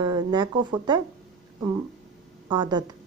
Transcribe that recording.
NAAC of होता है आदत।